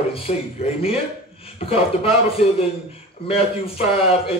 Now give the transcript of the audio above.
And Savior. Amen? Because the Bible says in Matthew 5 and